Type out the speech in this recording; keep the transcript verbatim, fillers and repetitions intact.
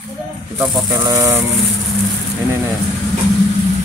Kita pakai lem ini nih.